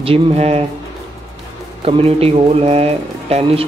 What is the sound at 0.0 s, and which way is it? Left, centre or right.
Speech, right.